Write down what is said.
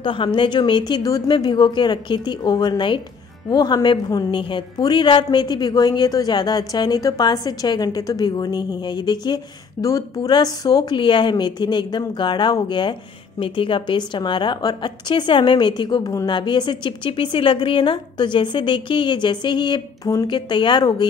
तो हमने जो मेथी दूध में भिगो के रखी थी ओवरनाइट, वो हमें भूननी है। पूरी रात मेथी भिगोएंगे तो ज़्यादा अच्छा है, नहीं तो 5 से 6 घंटे तो भिगोनी ही है। ये देखिए दूध पूरा सोख लिया है मेथी ने, एकदम गाढ़ा हो गया है मेथी का पेस्ट हमारा। और अच्छे से हमें मेथी को भूनना भी, ऐसे चिपचिपी सी लग रही है ना, तो जैसे देखिए ये जैसे ही ये भून के तैयार हो गई।